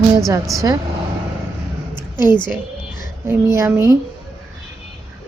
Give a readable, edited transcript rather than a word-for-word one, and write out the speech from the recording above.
হয়ে যাচ্ছে। এই যে এই মিয়ামি।